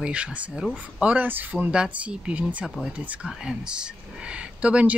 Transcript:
Szaserów oraz Fundacji Piwnica Poetycka EMS. To będzie